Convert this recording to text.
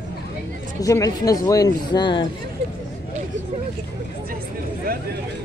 جامع الفنا زوين بزاف.